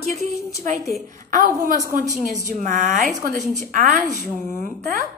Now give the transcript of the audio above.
Aqui o que a gente vai ter? Algumas continhas de mais, quando a gente ajunta.